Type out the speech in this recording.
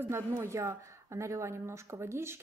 На дно я налила немножко водички.